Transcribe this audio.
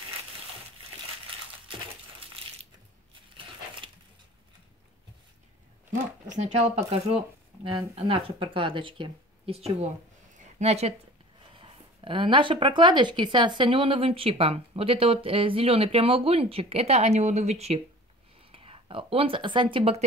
Ну, сначала покажу наши прокладочки. Из чего? Значит, наши прокладочки с анионовым чипом. Вот это вот зеленый прямоугольничек, это анионовый чип. Он с антибактериальным.